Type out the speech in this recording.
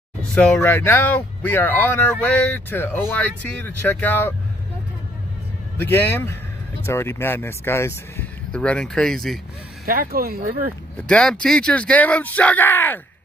So right now, we are on our way to OIT to check out the game. It's already madness, guys. They're running crazy. Tackling, River. The damn teachers gave them sugar!